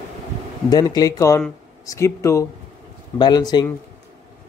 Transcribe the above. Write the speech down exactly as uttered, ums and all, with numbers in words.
Then click on skip to balancing.